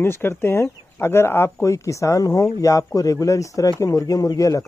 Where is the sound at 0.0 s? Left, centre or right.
Left.